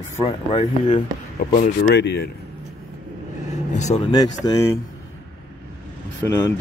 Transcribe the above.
Front right here up under the radiator. And so the next thing, I'm finna undo.